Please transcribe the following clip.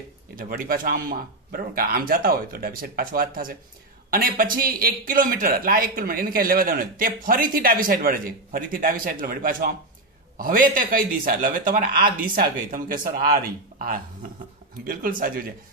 એટલે વળી પાછો આમ, બરાબર, કે આમ જતા હોય તો ડાબી સાઈડ પાછો આ જ થશે. અને પછી 1 કિલોમીટર, એટલે આ 1 કિલોમીટર એને કઈ લેવા દેવાનું નથી. તે ફરીથી ડાબી સાઈડ વળે છે, ફરીથી ડાબી સાઈડ, એટલે વળી પાછો આમ. હવે તે કઈ દિશા? એટલે હવે તમારે આ દિશા કઈ? તમે કે સર આ રહી, આ બિલકુલ સાચું છે.